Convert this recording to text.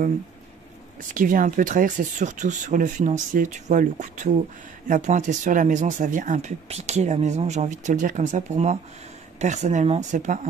Ce qui vient un peu trahir, c'est surtout sur le financier. Tu vois, le couteau, la pointe est sur la maison, ça vient un peu piquer la maison. J'ai envie de te le dire comme ça. Pour moi, personnellement, c'est pas